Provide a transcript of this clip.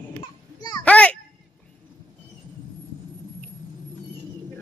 Hey!